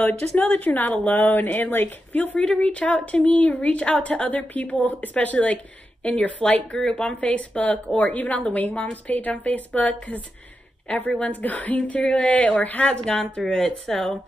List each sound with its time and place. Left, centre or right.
0.0 s speech: left
2.1 s speech: left
12.0 s speech: left
13.4 s speech: centre